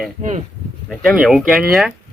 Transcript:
મેં કેમ એવું કે છે યાર?